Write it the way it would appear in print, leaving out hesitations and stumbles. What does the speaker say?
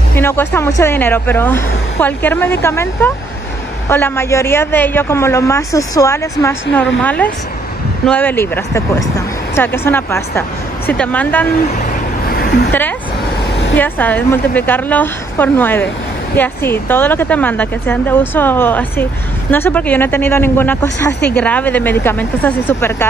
Y no cuesta mucho dinero, pero cualquier medicamento o la mayoría de ellos, como los más usuales, más normales, 9 libras te cuestan. O sea que es una pasta. Si te mandan 3, ya sabes, multiplicarlo por 9. Y así, todo lo que te manda, que sean de uso así. No sé, porque yo no he tenido ninguna cosa así grave de medicamentos así súper caros.